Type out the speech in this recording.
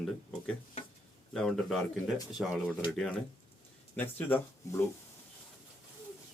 Okay, lavender ഡാർക്കിന്റെ shawl ഇവിടെ റെഡിയാണ്. Next ഇതാ ബ്ലൂ.